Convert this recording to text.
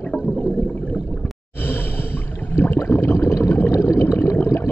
(no speech)